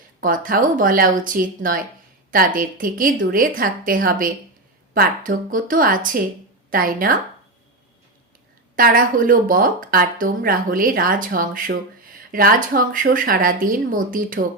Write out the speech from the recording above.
কথাও বলা উচিত নয়, তাদের থেকে দূরে থাকতে হবে। পার্থক্য তো আছে, তাই না? তারা হলো বক আর তোমরা হলে রাজহংস। রাজহংস সারাদিন মতি ঠোক।